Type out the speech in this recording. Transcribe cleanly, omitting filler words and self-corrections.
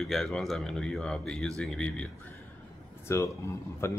You guys, once I'm in Uyo, I'll be using Ibibio. So mfịn.